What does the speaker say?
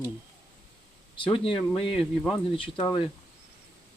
Сьогодні ми в Євангелії читали.